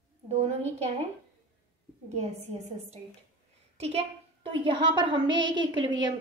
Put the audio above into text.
दोनों ही क्या है, गैसियस स्टेट। ठीक है, तो यहाँ पर हमने एक इक्विलिब्रियम।